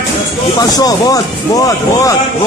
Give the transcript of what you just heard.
И пошел, вот, вот, вот.